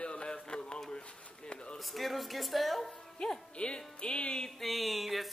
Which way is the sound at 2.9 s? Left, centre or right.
Centre.